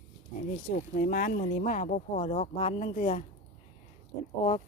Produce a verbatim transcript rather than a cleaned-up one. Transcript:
ให้ได้สุกในมานมื้อนี้มาบ่พอดอกบานตั้งเทื่อ เพิ่นออก